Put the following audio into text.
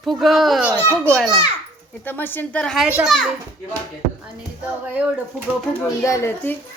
फुगवायला इथं मशीन तर आहेच आपली. आणि इथं बघा एवढं फुग फुगवून झाले ती.